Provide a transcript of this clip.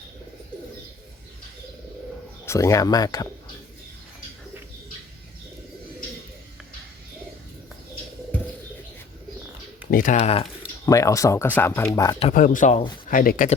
สวยงามมากครับ นี่ถ้าไม่เอาซองก็ 3,000 บาท ถ้าเพิ่มซองให้เด็กก็จะ